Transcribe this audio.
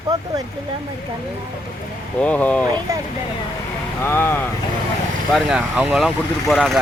போக்குவரத்து இல்லாமல் இருக்காங்க மாவட்டத்தில். ஓஹோ. மயிலாடுதுறை மாவட்டம். பாருங்க, அவங்கெல்லாம் கொடுத்துட்டு போகிறாங்க.